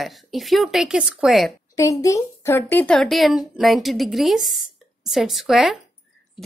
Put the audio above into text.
If you take a square, take the 30, 30 and 90 degrees set square.